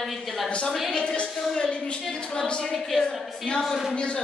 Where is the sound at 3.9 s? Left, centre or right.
Left.